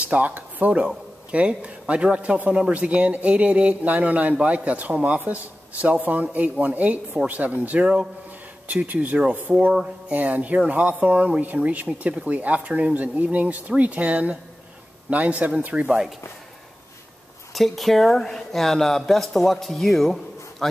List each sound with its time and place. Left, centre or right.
0.0 s speech: right
9.5 s speech: centre
10.0 s speech: right
17.6 s speech: centre